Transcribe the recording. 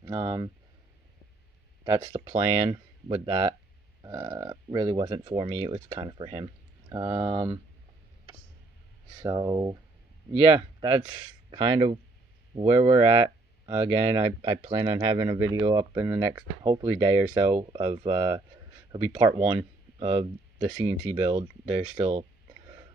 That's the plan with that. Really wasn't for me, it was kind of for him. So yeah, that's kind of where we're at. Again, I plan on having a video up in the next, hopefully, day or so of, it'll be part one of the CNC build. There's still